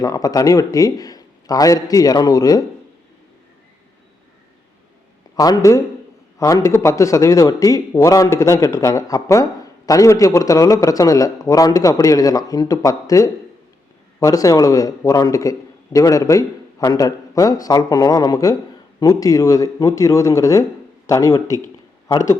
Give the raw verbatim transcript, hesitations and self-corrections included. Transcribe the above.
அப்போ தனி வட்டி ஆயிரத்தி இரநூறு. ஆண்டு ஆண்டுக்கு பத்து சதவீத வட்டி ஓராண்டுக்கு தான் கேட்டிருக்காங்க. அப்போ தனி வட்டியை பொறுத்தளவில் பிரச்சனை இல்லை, ஓராண்டுக்கு அப்படி எழுதலாம். இன்ட்டு பத்து வருஷம் எவ்வளவு ஓராண்டுக்கு divided by hundred. இப்போ சால்வ் பண்ணோம்னா நமக்கு நூற்றி இருபது. நூற்றி இருபதுங்கிறது தனி வட்டி. அடுத்து.